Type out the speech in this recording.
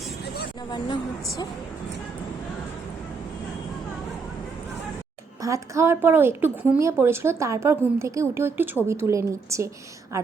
রান্না বান্না হচ্ছে। ভাত খাওয়ার পরও একটু ঘুমিয়ে পড়েছিল, তারপর ঘুম থেকে উঠেও একটু ছবি তুলে নিচ্ছে। আর।